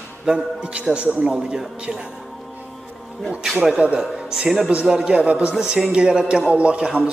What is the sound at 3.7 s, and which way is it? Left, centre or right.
A man's voice, right.